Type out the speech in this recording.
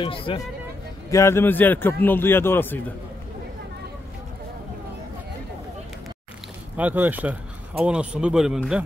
Size. Geldiğimiz yer köprünün olduğu yerde orasıydı. Arkadaşlar, Avanos'un bu bölümünde.